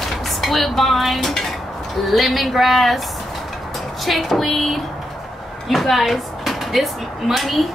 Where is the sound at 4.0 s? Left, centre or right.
Centre.